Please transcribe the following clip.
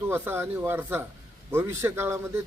वसा आणि वारसा भविष्य काळामध्ये.